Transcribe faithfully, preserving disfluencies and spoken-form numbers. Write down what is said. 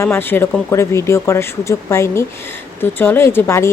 আর সেরকম করে ভিডিও করার সুযোগ পাইনি। তো চলো, এই যে বাড়ি।